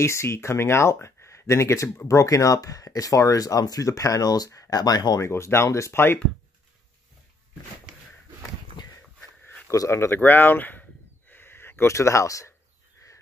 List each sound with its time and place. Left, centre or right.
0.0 s speech: left
5.2 s speech: left
9.7 s a sound: left